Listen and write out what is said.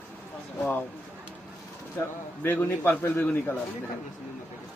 Wow, এটা বেগুনি, purple বেগুনি কালার দেখেন।